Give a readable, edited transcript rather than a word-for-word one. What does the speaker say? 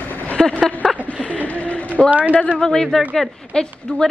Lauren doesn't believe they're good. It's